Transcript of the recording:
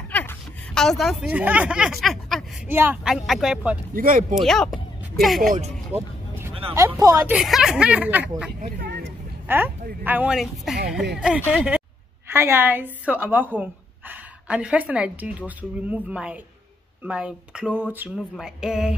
I was dancing. Yeah, I got a pod. You got a pod? Yep. A pod. What? A pod. Huh? I want it. Oh, where? Hi guys, so I'm back home, and the first thing I did was to remove my clothes, remove my hair.